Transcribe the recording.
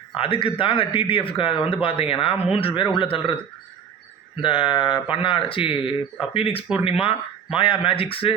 அதுக்கு தான் இந்த டிடிஎஃப்காக வந்து பார்த்தீங்கன்னா 3 பேரை உள்ளே தள்ளுறது. இந்த பீனிக்ஸ் பூர்ணிமா, மாயா மேஜிக்ஸு,